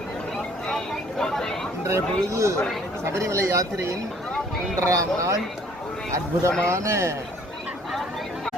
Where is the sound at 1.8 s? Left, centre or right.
Right.